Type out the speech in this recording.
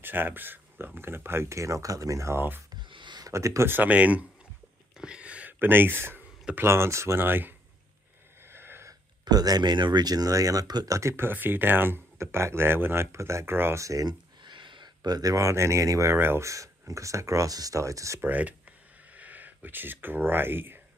Tabs that I'm going to poke in. I'll cut them in half. I did put some in beneath the plants when I put them in originally, and I did put a few down the back there when I put that grass in, but there aren't any anywhere else. And because that grass has started to spread, which is great.